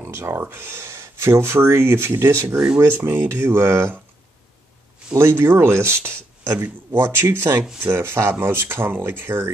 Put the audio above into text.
Are. Feel free, if you disagree with me, to leave your list of what you think the 5 most commonly carried.